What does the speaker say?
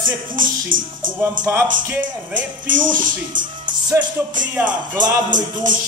Se puši, kuvam papke, rep i uši, sve što prija gladnoj duši.